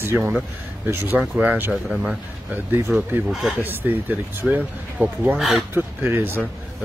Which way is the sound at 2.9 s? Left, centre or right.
Centre.